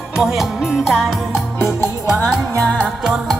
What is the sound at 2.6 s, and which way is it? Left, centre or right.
Music, left.